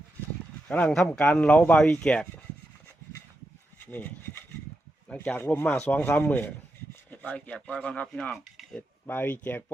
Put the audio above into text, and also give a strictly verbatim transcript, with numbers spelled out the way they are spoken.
กำลังทำการเล้าบาวีแกก นี่ หลังจากล่มมาสองสามมือ เห็ดใบเกียบก้อยก่อนครับพี่น้อง เอ็ดบาวีแกก.